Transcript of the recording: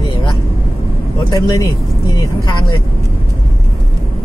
นี่เห็นปะ รถเต็มเลยนี่นี่ทั้งทางเลย